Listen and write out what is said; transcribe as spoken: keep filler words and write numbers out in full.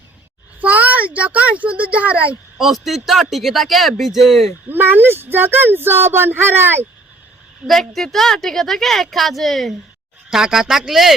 ফল যখন সৌন্দর্য হারায়, অস্তিত্ব টিকে থাকে বীজে। মানুষ যখন যৌবন হারায়, ব্যক্তিত্ব টিকে থাকে কাজে। টাকা থাকলে।